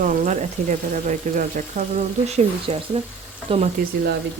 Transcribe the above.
Soğanlar etiyle beraber güzelce kavruldu. Şimdi içerisine domates ilave.